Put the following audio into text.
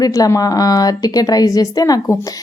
ఇట్లా మా ticket rise చేస్తే నాకు.